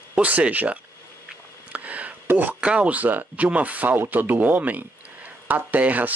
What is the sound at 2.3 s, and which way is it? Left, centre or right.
Speech, right.